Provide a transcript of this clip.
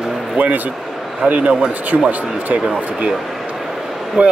When is it? How do you know when it's too much that you've taken off the gear?